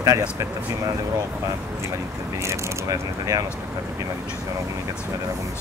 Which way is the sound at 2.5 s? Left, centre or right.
Right.